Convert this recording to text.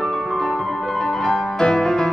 (no speech)